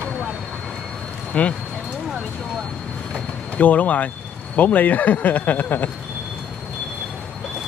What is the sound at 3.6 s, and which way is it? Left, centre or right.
Speech, left.